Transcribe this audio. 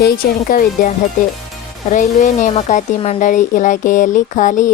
ಶೈಕ್ಷಣಿಕ ವಿದ್ಯಾರ್ಹತೆ: ರೈಲ್ವೆ ನೇಮಕಾತಿ ಮಂಡಳಿ ಇಲಾಖೆಯಲ್ಲಿ ಖಾಲಿ.